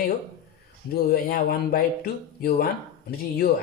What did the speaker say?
हो। जो यहाँ 1/2, यो 1 भनेपछि यो।